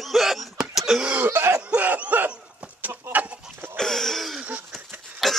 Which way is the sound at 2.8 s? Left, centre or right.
Right.